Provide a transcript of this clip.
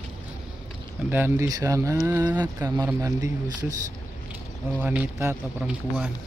Dan di sana kamar mandi khusus wanita atau perempuan.